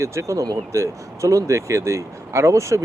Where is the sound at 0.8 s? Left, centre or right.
Right.